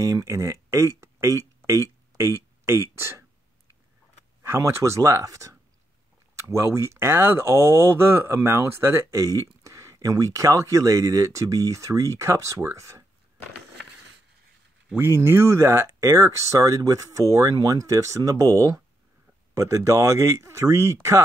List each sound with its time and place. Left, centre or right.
0.0 s speech: right
1.7 s a sound: right
4.4 s speech: right
9.2 s speech: right
15.0 s speech: right